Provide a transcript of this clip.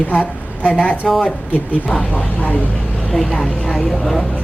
พัฒนโชติกิตติความปลอดภัยในการใช้รถ